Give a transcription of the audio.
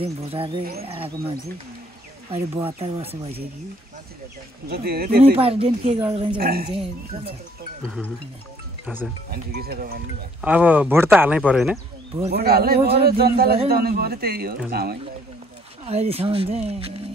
Vote हाल्दै आएको मान्छे अहिले 72 वर्ष भइसक्यो। कुनै पार्टीले पनि के गर्दो रहेछ भन्ने चाहिँ छ। हजुर, अब भोट त हाल्नै पर्यो होइन? भोट हाल्नै पर्यो, जनतालाई जिताउनै पर्यो, त्यही हो कामै। अहिलेसम्म चाहिँ।